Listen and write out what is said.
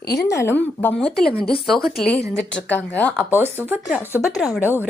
இருந்தாலும் முகத்துல வந்து சோகத்திலே இருந்துட்டு இருக்காங்க. அப்போ சுபத்ராவோட ஒரு